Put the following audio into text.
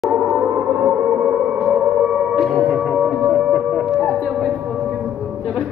У тебя будет фотка из бункера.